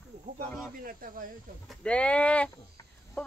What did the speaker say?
호박잎이나 따가요 좀. 네.